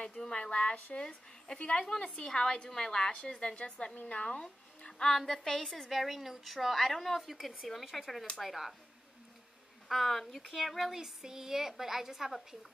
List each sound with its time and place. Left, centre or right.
0.3 s a woman's voice: left
5.1 s a woman's voice: centre
9.8 s a woman's voice: centre
10.9 s a woman's voice: centre